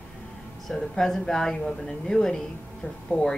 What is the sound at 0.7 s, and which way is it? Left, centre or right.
A woman's voice, centre.